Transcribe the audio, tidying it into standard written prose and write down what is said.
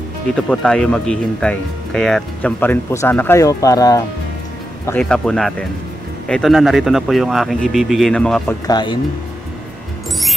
Dito po tayo maghihintay. Kaya dyan pa rin po sana kayo para makita po natin. Ito na, narito na po yung aking ibibigay ng mga pagkain.